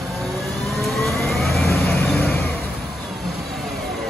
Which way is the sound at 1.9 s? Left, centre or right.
Left.